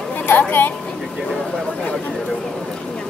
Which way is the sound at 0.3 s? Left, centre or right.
Left.